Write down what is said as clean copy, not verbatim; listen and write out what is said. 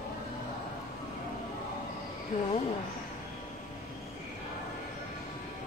Wow.